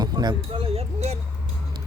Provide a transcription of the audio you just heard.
นะครับ